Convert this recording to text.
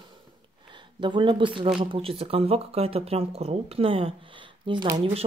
Довольно быстро должно получиться. Канва какая-то прям крупная. Не знаю, не вышивала.